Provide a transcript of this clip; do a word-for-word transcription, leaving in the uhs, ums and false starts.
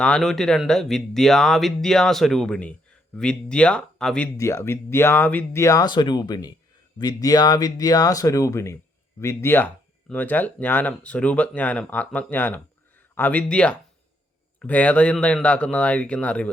നാനൂറ്റി രണ്ട് വിദ്യാവിദ്യാസ്വരൂപിണി. വിദ്യ അവിദ്യ, വിദ്യാവിദ്യാസ്വരൂപിണി, വിദ്യാവിദ്യാസ്വരൂപിണി. വിദ്യ എന്ന് വെച്ചാൽ ജ്ഞാനം, സ്വരൂപജ്ഞാനം, ആത്മജ്ഞാനം. അവിദ്യ ഭേദചിന്ത ഉണ്ടാക്കുന്നതായിരിക്കുന്ന അറിവ്.